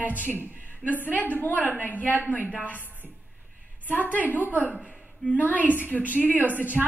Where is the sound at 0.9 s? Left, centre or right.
Left.